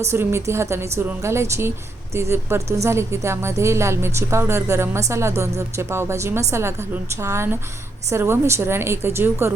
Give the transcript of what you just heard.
कसुरी मेथी हाताने चुरून घालायची. ती परतून झाली की त्यामध्ये लाल मिरची पावडर, गरम मसाला, 2 चमचे पावभाजी मसाला घालून छान सर्व मिश्रण एकजीव करून.